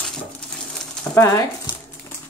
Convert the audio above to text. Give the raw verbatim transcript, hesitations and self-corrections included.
A bag.